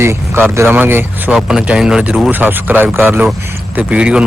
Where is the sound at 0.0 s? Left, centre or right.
Right.